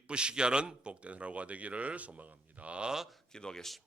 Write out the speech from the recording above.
기쁘시게 하는 복된 하루가 되기를 소망합니다. 기도하겠습니다.